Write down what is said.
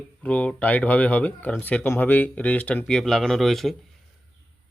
পুরো টাইটভাবে হবে, কারণ সেরকমভাবেই রেজিস্ট্যান্ট পিএফ লাগানো রয়েছে।